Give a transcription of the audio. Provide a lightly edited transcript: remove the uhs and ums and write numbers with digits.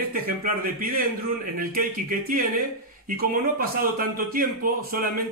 Este ejemplar de Epidendrum, en el keiki que tiene, y como no ha pasado tanto tiempo, solamente